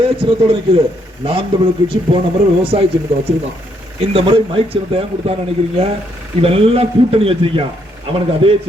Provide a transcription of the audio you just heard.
சின்னத்தோட நிக்குது. நாம் தமிழர் கட்சி போன முறை விவசாய சின்னத்தை வச்சிருந்தான். இந்த முறை மைக் சின்னத்தை ஏன் கொடுத்தான்னு நினைக்கிறீங்க? இவன் எல்லாம் கூட்டணி வச்சிருக்கான், அவனுக்கு அதே.